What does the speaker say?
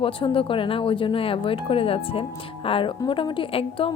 পছন্দ করে না, ওই জন্য অ্যাভয়েড করে যাচ্ছে। আর মোটামুটি একদম।